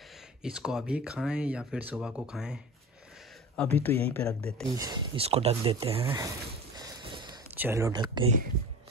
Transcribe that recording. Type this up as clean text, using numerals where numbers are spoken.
इसको अभी खाएं या फिर सुबह को खाएं। अभी तो यहीं पे रख देते हैं, इसको ढक देते हैं। चलो ढक गई।